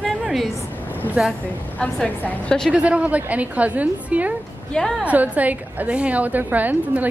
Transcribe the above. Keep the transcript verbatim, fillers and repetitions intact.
Memories. Exactly. I'm so excited. Especially because I don't have like any cousins here. Yeah. So it's like they hang out with their friends and they're like,